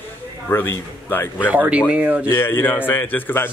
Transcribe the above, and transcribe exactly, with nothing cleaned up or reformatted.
really like whatever hearty meal. Just, yeah, you know yeah. what I'm saying? Just because I